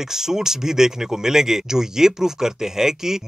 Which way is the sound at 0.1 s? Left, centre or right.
Centre.